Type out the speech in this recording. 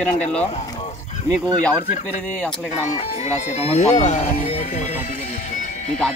మీకు ఎవరు చెప్పారు ఇది అసలు ఇక్కడ సీతమ్మ కొండ ఉంటుందని? మీ తాత.